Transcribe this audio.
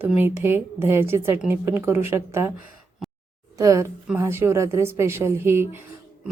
तुम्ही इथे दह्याची चटणी पण करू शकता. तर महाशिवरात्री स्पेशल ही.